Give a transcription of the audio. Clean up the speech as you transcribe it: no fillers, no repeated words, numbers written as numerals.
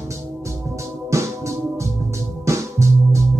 (no speech)